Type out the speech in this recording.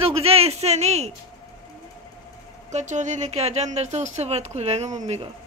रुक जा, इससे नहीं, कचौरी लेके आ जा अंदर से, उससे व्रत खुलेगा मम्मी का।